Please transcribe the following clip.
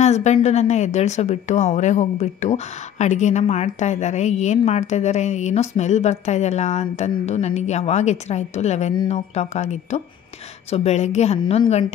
Husband ನನ್ನ ಎದ್ದೇಳಿಸೋಬಿಟ್ಟು ಅವರೇ ಹೋಗಿಬಿಟ್ಟು ಅಡುಗೆನ ಮಾಡ್ತಾಯಿದ್ದಾರೆ. ಏನು ಮಾಡ್ತಾಯಿದ್ದಾರೆ, ಏನೋ ಸ್ಮೆಲ್ ಬರ್ತಾಯಿದೆಯಲ್ಲ ಅಂತಂದು ನನಗೆ ಅವಾಗ ಎಚ್ಚರ ಆಯಿತು. 11 o'clock ಆಗಿತ್ತು. ಸೊ ಬೆಳಗ್ಗೆ 11 ಗಂಟೆ.